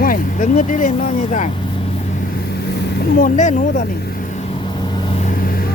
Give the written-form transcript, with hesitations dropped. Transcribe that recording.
ห่วยก็งึดได้เด้เนาะยายสร้าง มันมนได้หนูตอนนี้